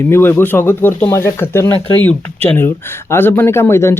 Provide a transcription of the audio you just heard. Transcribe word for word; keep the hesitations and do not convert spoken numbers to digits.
मी वैभव स्वागत करतो माझ्या खतरनाक यूट्यूब चॅनलवर. आज आपण एका मैदान.